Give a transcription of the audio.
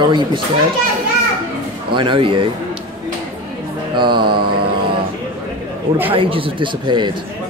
Sorry, you be scared? I know you. All the pages have disappeared.